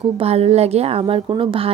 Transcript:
খুব ভালো লাগে। আমার কোনো ভাই।